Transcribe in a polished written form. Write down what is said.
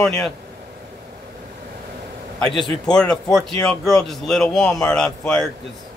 I just reported a 14-year-old girl just lit a Walmart on fire because